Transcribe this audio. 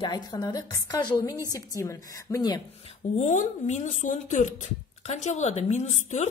Айтқандағыдай, қысқа жолмен есептеймін. Міне, 10 минус 14 қанша болады? Минус 4.